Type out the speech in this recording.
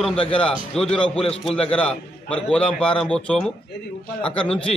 దగ్గర జ్యోతిరావు పూలే స్కూల్ దగ్గర మరి గోదాం ప్రారంభోత్సవము, అక్కడ నుంచి.